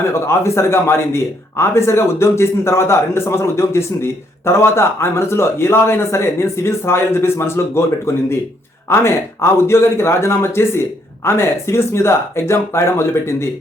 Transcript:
ఆమె ఒక ఆఫీసర్గా మారింది. ఆఫీసర్గా ఉద్యోగం చేసిన తర్వాత 2 సంవత్సరాలు ఉద్యోగం చేసింది. తర్వాత ఆమె మనసులో ఎలాగైనా సరే నేను సివిల్స్ రాయాలని చెప్పేసి మనసులో గోల్ పెట్టుకునింది. ఆమె ఆ ఉద్యోగానికి రాజీనామా చేసి ఆమె సివిల్స్ మీద ఎగ్జామ్ రాయడం మొదలుపెట్టింది.